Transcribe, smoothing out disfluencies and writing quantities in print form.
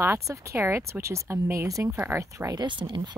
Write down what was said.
Lots of carrots, which is amazing for arthritis and inflammation.